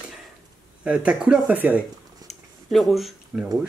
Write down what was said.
Ta couleur préférée? Le rouge. Le rouge.